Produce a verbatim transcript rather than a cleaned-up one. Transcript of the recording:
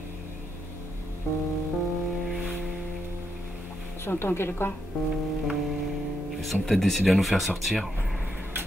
J'entends quelqu'un. Ils sont peut-être décidés à nous faire sortir.